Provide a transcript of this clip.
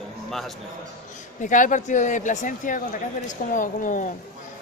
Más mejor. De cara al partido de Plasencia contra Cáceres, ¿cómo?